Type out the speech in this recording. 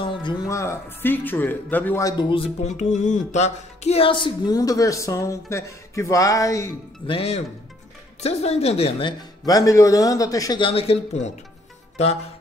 De uma feature da MIUI 12.1, tá? Que é a segunda versão, né? Que vai, né? Vocês estão entendendo, né? Vai melhorando até chegar naquele ponto, tá?